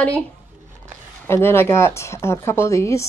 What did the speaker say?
Honey. And then I got a couple of these.